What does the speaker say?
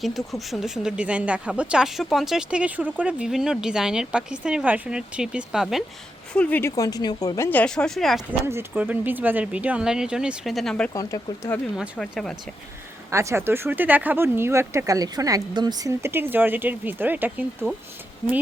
কিন্তু খুব সুন্দর সুন্দর ডিজাইন দেখাবো। 450 থেকে শুরু করে বিভিন্ন ডিজাইনের পাকিস্তানি ভার্সনের থ্রি পিস পাবেন। Full video continue করবেন। যারা সরাসরি আসতে চান ভিজিট করবেন বীজ বাজার ভিডিও। অনলাইনের জন্য স্ক্রিনের নাম্বার কন্ট্যাক্ট করতে হবে, মাছ হোয়াটসঅ্যাপ আছে। আচ্ছা, তো শুরুতে দেখাবো নিউ একটা কালেকশন, একদম সিনথেটিক জর্জেটের ভিতরে। এটা কিন্তু।